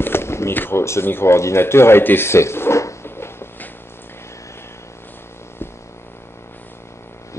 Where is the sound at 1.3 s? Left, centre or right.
Left.